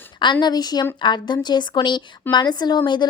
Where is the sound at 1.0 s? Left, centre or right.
Left.